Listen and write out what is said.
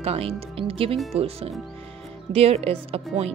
kind, and giving person. There is a point.